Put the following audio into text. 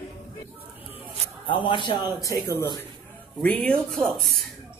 I want y'all to take a look real close.